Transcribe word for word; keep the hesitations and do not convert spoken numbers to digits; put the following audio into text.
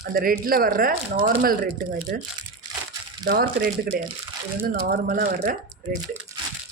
அந்த ரெட்டில் வர்ற நார்மல் ரெட்டுங்க இது. டார்க் ரெட்டு கிடையாது. இது வந்து நார்மலாக வர்ற ரெட்டு.